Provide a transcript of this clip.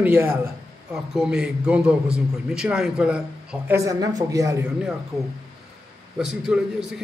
Jel, akkor még gondolkozunk, hogy mit csináljunk vele. Ha ezen nem fog jel jönni, akkor veszünk tőle egy érzékenyítőt.